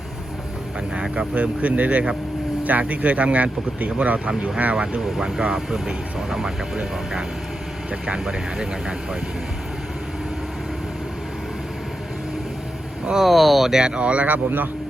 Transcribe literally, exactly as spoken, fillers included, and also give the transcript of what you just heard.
ปัญหาก็เพิ่มขึ้นเรื่อยๆครับ จากที่เคยทำงานปกติครับพวกเราทำอยู่ ห้า วันถึง หก วันก็เพิ่มไปอีก สองสาม วันครับเรื่องของการ จัดการบริหารเรื่องของการซอยดิน โอ้แดดออกแล้วครับผมเนาะ